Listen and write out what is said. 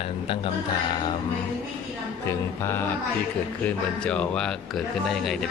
ตั้งคำถาม ถึงภาพที่เกิดขึ้นบนจอว่าเกิดขึ้นได้ยังไง.